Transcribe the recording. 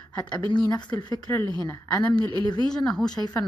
هتقابلني نفس الفكرة اللي هنا. أنا من ال elevation اهو شايفه.